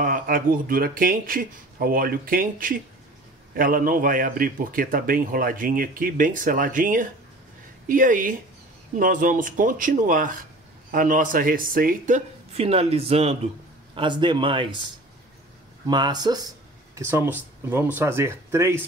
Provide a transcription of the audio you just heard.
A gordura quente, ao óleo quente. Ela não vai abrir porque está bem enroladinha aqui, bem seladinha. E aí nós vamos continuar a nossa receita, finalizando as demais massas, que vamos fazer 3